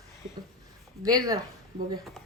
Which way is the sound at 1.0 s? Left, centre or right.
Centre.